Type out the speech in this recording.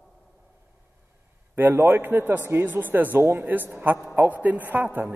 Wer leugnet, dass Jesus der Sohn ist, hat auch den Vater nicht.